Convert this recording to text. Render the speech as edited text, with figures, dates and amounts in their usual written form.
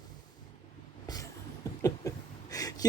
Que